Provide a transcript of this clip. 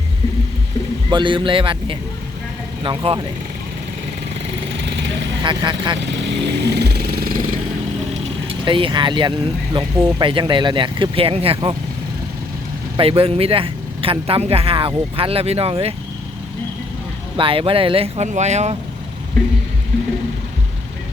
บ่ลืมเลยวัดนี้ หนองค้อนี่ คักคักคัก ไปหาเหรียญหลวงปู่ไปจังใดแล้วเนี่ย คือแพงแท้ ไปเบิ่งมิได้ ขั้นต่ำก็ 5-6 พันแล้วพี่น้องเอ้ย บ่ายบ่ได้เลย คอนวอยเฮา